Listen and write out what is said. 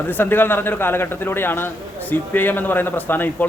പ്രതിസന്ധികൾ നിറഞ്ഞൊരു കാലഘട്ടത്തിലൂടെയാണ് CPIM എന്ന് പറയുന്ന പ്രസ്ഥാനം ഇപ്പോൾ.